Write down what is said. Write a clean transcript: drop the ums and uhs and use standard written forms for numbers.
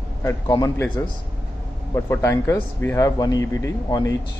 at common places, but for tankers we have one EBD on each.